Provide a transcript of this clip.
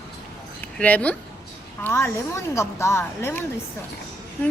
레몬? 아, 레몬인가 보다. 레몬도 있어.